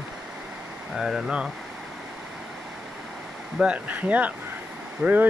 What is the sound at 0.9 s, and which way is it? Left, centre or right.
Speech, centre.